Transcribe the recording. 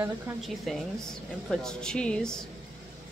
The crunchy things and puts cheese.